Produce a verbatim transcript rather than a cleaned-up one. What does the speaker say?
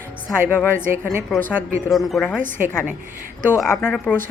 সাই বাবার যেখানে প্রসাদ বিতরণ করা হয় সেখানে। তো আপনারা প্রসাদ।